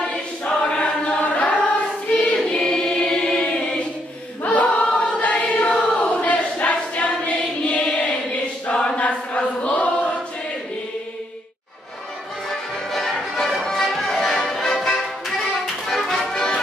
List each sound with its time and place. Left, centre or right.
0.1 s choir: left
2.3 s choir: centre
3.1 s a sound: centre
4.5 s choir: left
12.4 s music: centre